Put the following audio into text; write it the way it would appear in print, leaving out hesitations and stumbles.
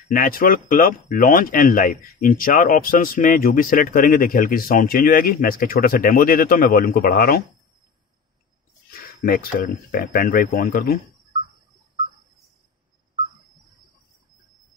Natural, club, lounge and live, इन चार options में जो भी सिलेक्ट करेंगे देखिए हल्की सी साउंड चेंज हो जाएगी। मैं इसका छोटा सा डेमो दे देता हूँ, मैं वॉल्यूम को बढ़ा रहा हूँ। मैं एक पेन ड्राइव को ऑन कर दूँ।